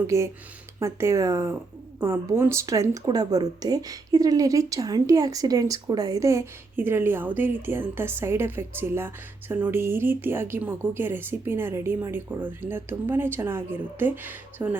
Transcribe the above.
ಮತ್ತು ಬೋನ್ ಸ್ಟ್ರೆಂತ್ ಕೂಡ ಬರುತ್ತೆ. ಇದರಲ್ಲಿ ರಿಚ್ ಆ್ಯಂಟಿ ಆಕ್ಸಿಡೆಂಟ್ಸ್ ಕೂಡ ಇದೆ. ಇದರಲ್ಲಿ ಯಾವುದೇ ರೀತಿಯಾದಂಥ ಸೈಡ್ ಎಫೆಕ್ಟ್ಸ್ ಇಲ್ಲ. ಸೊ ನೋಡಿ, ಈ ರೀತಿಯಾಗಿ ಮಗುಗೆ ರೆಸಿಪಿನ ರೆಡಿ ಮಾಡಿ ಕೊಡೋದ್ರಿಂದ ತುಂಬಾ ಚೆನ್ನಾಗಿರುತ್ತೆ. ಸೊ.